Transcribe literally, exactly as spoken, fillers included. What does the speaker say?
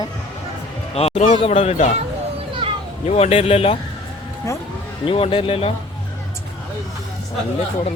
ആ, ബാത്റൂമൊക്കെ ഇവിടെ കേട്ടോ. ഇനി പോകേണ്ടി വരില്ലല്ലോ, ഇനി പോകേണ്ടി വരില്ലല്ലോ. നല്ല കൂടെ.